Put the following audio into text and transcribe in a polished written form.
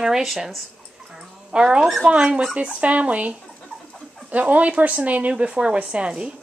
Generations are all fine with this family. The only person they knew before was Sandy.